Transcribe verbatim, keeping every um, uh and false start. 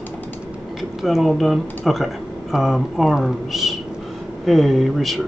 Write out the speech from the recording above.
Get that all done. Okay. Um, arms. A, research.